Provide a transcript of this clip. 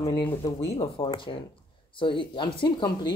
Coming in with the Wheel of Fortune. So I'm seeing completion.